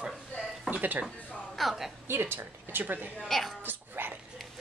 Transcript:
Eat the turd. Oh, okay. Eat a turd. It's your birthday. Yeah. Just grab it.